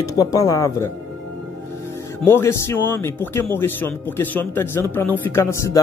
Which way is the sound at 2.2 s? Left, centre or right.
Centre.